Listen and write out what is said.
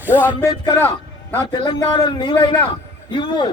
ఓ అంబేద్కరా, నా తెలంగాణను నీవైనా ఇవ్వు.